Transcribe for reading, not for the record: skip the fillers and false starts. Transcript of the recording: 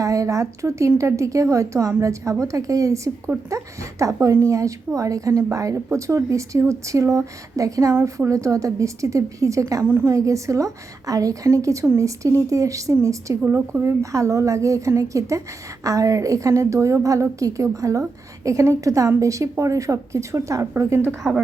প্রায় রাত্র 3টার দিকে হয়তো আমরা যাব তাকে রিসিভ করতে, তারপরে নিয়ে আসবো। আর এখানে বাইরে প্রচুর বৃষ্টি হচ্ছিল, দেখেন আমার ফুলের তোড়াটা বৃষ্টিতে ভিজে কেমন হয়ে গেছিলো। আর এখানে কিছু মিষ্টি নিতে এসেছি, মিষ্টিগুলো খুবই ভালো লাগে এখানে খেতে। আর এখানে দইও ভালো, কেকেও ভালো। এখানে একটু দাম বেশি পড়ে সব কিছু, তারপরে কিন্তু খাবার।